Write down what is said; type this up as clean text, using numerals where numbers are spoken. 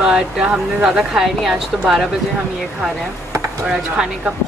But हमने ज़्यादा खाया नहीं आज, तो 12 बजे हम ये खा रहे हैं। और आज खाने का।